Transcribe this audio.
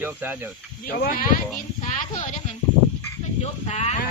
ยกสาเดี๋ยว ดินสาดินสาเธอเด้อหัน เพิ่นยกสา